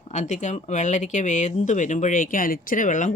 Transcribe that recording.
അധികം വെള്ളരിക്ക വെന്ത് വരുമ്പോഴേക്കും അതിൽ ഇച്ചിരി വെള്ളം.